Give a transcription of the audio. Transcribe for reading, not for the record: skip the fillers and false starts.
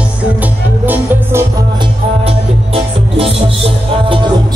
This is the.